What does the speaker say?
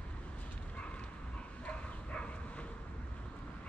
(no speech)